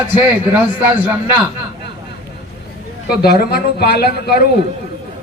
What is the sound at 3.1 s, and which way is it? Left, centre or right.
A man's voice, left.